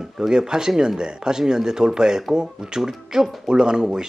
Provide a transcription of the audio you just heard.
여기에 80년대 돌파했고 우측으로 쭉 올라가는 거 보이시죠?